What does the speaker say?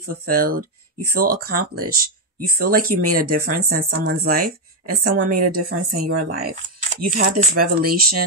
Fulfilled. You feel accomplished. You feel like you made a difference in someone's life and someone made a difference in your life. You've had this revelation.